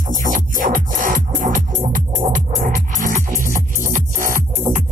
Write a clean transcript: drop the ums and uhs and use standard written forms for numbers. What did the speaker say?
(no speech)